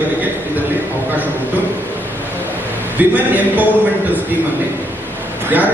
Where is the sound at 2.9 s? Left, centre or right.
Right.